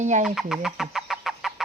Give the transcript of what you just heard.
ใหญ่ๆ พี้เด้อ